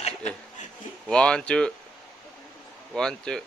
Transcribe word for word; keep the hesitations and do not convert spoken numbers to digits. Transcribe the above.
One, two. One, two.